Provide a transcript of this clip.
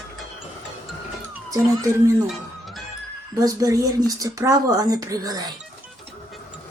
Це не терміново. Безбар'єрність – це право, а не привілей.